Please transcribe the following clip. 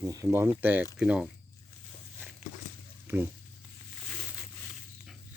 นี่เห็นบ่ มันแตกพี่น้อง นี่